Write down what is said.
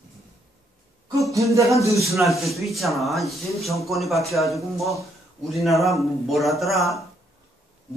그 군대가 느슨할 때도 있잖아. 지금 정권이 바뀌어가지고 뭐 우리나라 뭐라더라?